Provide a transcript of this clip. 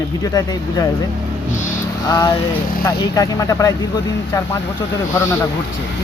ভিডিওটাতেই বোঝা যাবে। আর এই কাকিমাটা প্রায় দীর্ঘদিন 4-5 বছর ধরে ঘটনাটা ঘটছে।